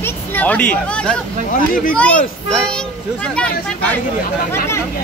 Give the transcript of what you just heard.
Audi. Only Bigg Boss.